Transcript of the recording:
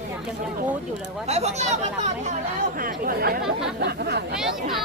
ยังจะพูดอยู่เลยว่าทำไมเราจะรับไม่หา หาก่อนแล้ว